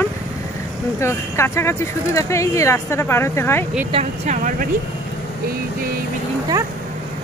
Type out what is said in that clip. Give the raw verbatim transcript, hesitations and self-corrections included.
তো কাছাকাছি শুধু দেখো, এই যে রাস্তাটা পার হতে হয়, এটা হচ্ছে আমার বাড়ি, এই যে এই বিল্ডিংটা।